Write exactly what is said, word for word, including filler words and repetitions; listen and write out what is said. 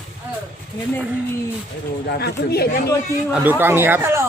เห็นในทีวี ให้ดูยามคิดถึง ตัวจริง เอาดูกล้องนี้ครับ